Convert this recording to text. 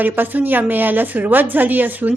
पासून या मेळ्याला सुरुवात झाली असून.